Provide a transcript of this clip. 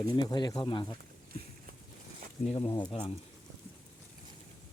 วันนี้ไม่ค่อยได้เข้ามาครับ อันนี้ก็มาห่อฝรั่ง